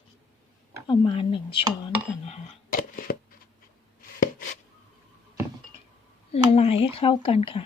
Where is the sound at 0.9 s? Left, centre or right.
Centre.